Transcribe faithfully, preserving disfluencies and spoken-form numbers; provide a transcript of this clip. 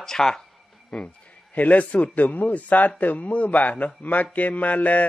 ชา เฮเลสุตมือซาตมือบาเนาะมาเกมาเล